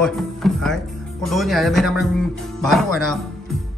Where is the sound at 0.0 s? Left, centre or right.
Centre.